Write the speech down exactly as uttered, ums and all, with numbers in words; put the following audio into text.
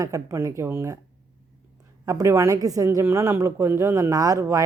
Cut பண்ணிக்குவோங்க. அப்படி வணக்கி செஞ்சோம்னா நம்மளுக்கு கொஞ்சம் இந்த நார் வாய்.